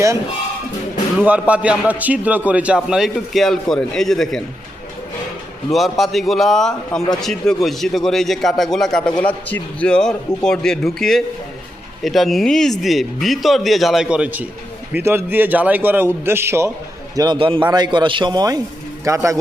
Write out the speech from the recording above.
লোহার পাতি আমরা ছিদ্র করেছি, আপনারা একটু খেয়াল করেন। এই যে দেখেন, লোহার পাতিগুলা আমরা ছিদ্র করেছি, ছিদ্র করে এই যে কাটাগুলা ছিদ্রর উপর দিয়ে ঢুকিয়ে এটা নিচ দিয়ে ভিতর দিয়ে ঝালাই করেছি। ভিতর দিয়ে ঝালাই করার উদ্দেশ্য যেন মারাই করার সময় কাটা।